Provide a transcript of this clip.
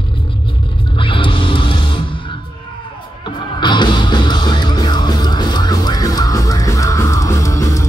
(no speech)